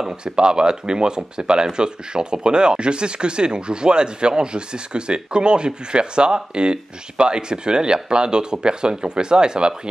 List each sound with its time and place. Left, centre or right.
0.2 s speech: right